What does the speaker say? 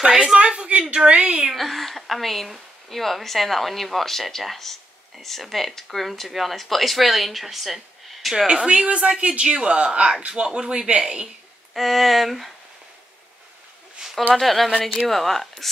That is my fucking dream. I mean, you won't be saying that when you've watched it, Jess. It's a bit grim, to be honest, but it's really interesting. Sure. If we was like a duo act, what would we be? Well, I don't know many duo acts.